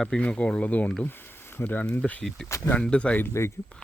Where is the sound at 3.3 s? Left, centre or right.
Left.